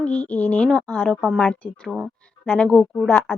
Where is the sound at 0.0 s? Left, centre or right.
Left.